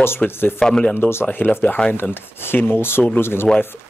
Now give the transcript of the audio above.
With the family and those that he left behind, and him also losing his wife.